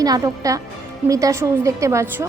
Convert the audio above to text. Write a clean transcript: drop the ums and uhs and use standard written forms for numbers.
নাটকটা মৃতা সবুজ দেখতে পাচ্ছ।